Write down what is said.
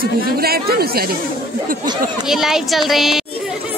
ये लाइव चल रहे हैं।